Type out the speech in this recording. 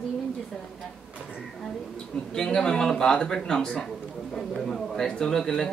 జీవించేసాం ఇంకా అది. ముఖ్యంగా మిమ్మల్ని బాధ పెట్టిన అంశం క్రైస్తవులోకి వెళ్ళే.